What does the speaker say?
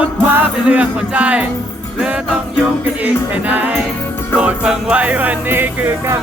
ว่าเป็นเรื่องเข้าใจหรือต้องยุ่งกันอีกแค่ไหนโปรดฟังไว้วันนี้คือคำ